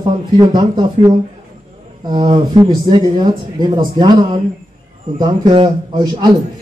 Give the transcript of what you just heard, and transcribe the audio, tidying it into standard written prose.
Vielen Dank dafür. Fühle mich sehr geehrt, nehme das gerne an und danke euch allen.